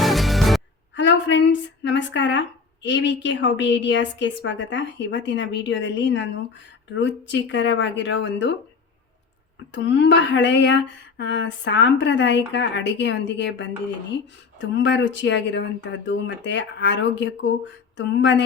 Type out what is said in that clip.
Hello friends, ನಮಸ್ಕಾರ. AVK hobby ಐಡಿಯಾಸ್ಗೆ ಸ್ವಾಗತ. ಇವತ್ತಿನ ವಿಡಿಯೋದಲ್ಲಿ ನಾನು ರುಚಿಕರವಾಗಿರೋ ಒಂದು ತುಂಬ ಹಳೆಯ ಸಾಂಪ್ರದಾಯಿಕ ಅಡುಗೆಯೊಂದಿಗೆ ಬಂದಿದ್ದೀನಿ. ತುಂಬ ರುಚಿಯಾಗಿರುವಂಥದ್ದು ಮತ್ತು ಆರೋಗ್ಯಕ್ಕೂ ತುಂಬಾ.